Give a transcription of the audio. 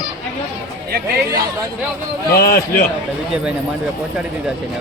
બસ લ્યો. આપણે વિજયભાઈને માંડવે પહોંચાડી દીધા છે ને.